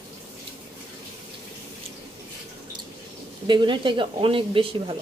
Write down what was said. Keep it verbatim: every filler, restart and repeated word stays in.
বেগুনের থেকে অনেক বেশি ভালো।